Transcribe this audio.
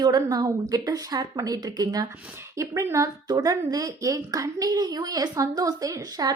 நான் உங்ககிட்ட ஷேர் பண்ணிட்டு இருக்கேங்க. இப்படி நான் தொடர்ந்து என் கண்ணீரையும் என் சந்தோஷத்தையும் ஷேர்.